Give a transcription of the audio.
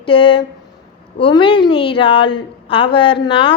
உமிழ்நீரால் அவர்.